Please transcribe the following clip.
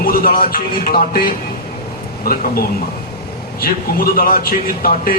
कुमुद दळाचे नि ताटे, बरं का बबन महाराज, जे कुमुद दळाचे नि ताटे.